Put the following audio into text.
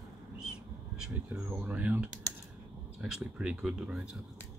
Make sure you get it all around. It's actually pretty good, the roads up.